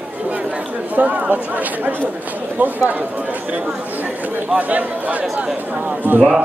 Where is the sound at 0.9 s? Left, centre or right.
Right.